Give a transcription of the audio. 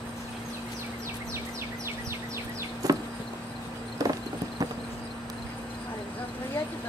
Завтра я тебя.